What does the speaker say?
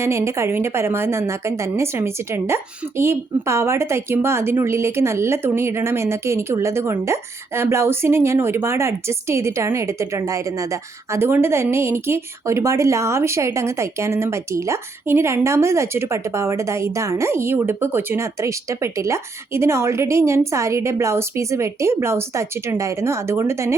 ഞാൻ എന്റെ കഴിവിന്റെ പരമാവധി നന്നാക്കാൻ തന്നെ ശ്രമിച്ചിട്ടുണ്ട്. ഈ പാവാട തയ്ക്കുമ്പോൾ അതിനുള്ളിലേക്ക് നല്ല തുണി ഇടണം എന്നൊക്കെ എനിക്കുള്ളത് കൊണ്ട് ബ്ലൗസിന് ഞാൻ ഒരുപാട് അഡ്ജസ്റ്റ് ചെയ്തിട്ടാണ് എടുത്തിട്ടുണ്ടായിരുന്നത്. അതുകൊണ്ട് തന്നെ എനിക്ക് ഒരുപാട് ലാവിഷായിട്ട് അങ്ങ് തയ്ക്കാനൊന്നും പറ്റിയില്ല. ഇനി രണ്ടാമത് തയ്ച്ചൊരു പട്ടുപാവാട ഇതാണ്. ഈ ഉടുപ്പ് കൊച്ചിന് അത്ര ഇഷ്ടപ്പെട്ടില്ല. ഇതിന് ഓൾറെഡി ഞാൻ സാരിയുടെ ബ്ലൗസ് പീസ് വെട്ടി ബ്ലൗസ് തയ്ച്ചിട്ടുണ്ടായിരുന്നു. അതുകൊണ്ട് തന്നെ.